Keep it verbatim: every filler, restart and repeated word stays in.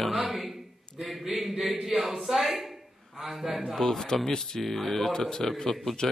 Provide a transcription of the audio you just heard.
Был в том месте, этот пуджари.